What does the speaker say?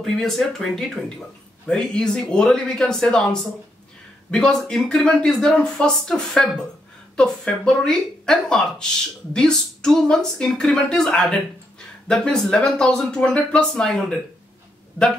Previous year 2021. Very easy. Orally we can say the answer, because increment is there on 1st Feb. So February and March, these 2 months increment is added. That means 11,200 plus 900. That